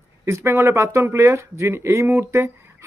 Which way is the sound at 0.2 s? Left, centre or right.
Right.